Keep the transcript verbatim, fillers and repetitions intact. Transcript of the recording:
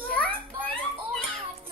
Meine Oma hat